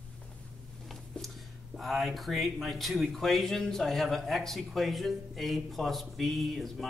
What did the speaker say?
I create my two equations. I have an x equation, a plus b is